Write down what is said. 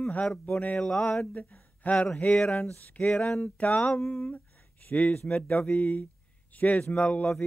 Her bonny lad, her hair and scare and tam. She's my dovey, she's my lovey.